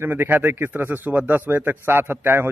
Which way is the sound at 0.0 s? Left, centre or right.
Right.